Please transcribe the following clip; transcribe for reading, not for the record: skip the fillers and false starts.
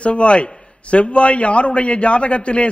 செவ்வாய். செவ்வாய் யாருடைய ஜாதகத்திலே